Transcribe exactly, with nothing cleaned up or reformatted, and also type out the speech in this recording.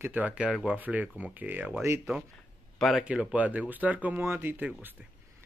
Que te va a quedar el waffle como que aguadito para que lo puedas degustar como a ti te guste.